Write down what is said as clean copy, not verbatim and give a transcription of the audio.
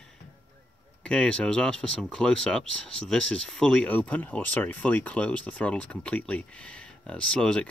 Okay, so I was asked for some close-ups. So this is fully open, or sorry, fully closed. The throttle's completely as slow as it